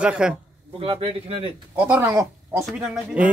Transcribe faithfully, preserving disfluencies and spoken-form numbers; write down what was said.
Jakhe. Bukla ready khnani. Kotor nango. Osubida nai.